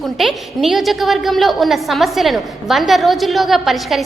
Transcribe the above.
ఉంటే నియోజకవర్గంలో ఉన్న సమస్యలను 100 రోజుల్లోగా పరిష్కరిస్తామని.